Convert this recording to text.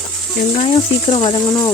வெங்காயம் சீக்கிரம் வதங்கணும்.